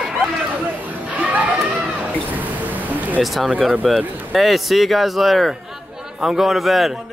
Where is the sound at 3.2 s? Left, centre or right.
Centre.